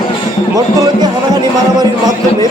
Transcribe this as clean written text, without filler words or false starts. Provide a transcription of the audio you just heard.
মর্তলোকে হানাহানি মারামারির মাধ্যমে।